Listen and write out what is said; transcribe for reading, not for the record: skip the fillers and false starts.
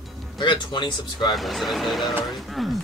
I got 20 subscribers. Did I tell you that already?